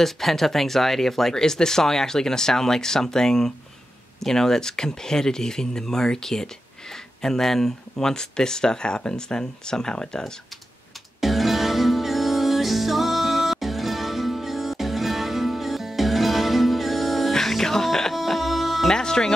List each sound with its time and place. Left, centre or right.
0.0 s speech: centre
11.1 s music: centre
18.1 s music: centre
18.9 s music: centre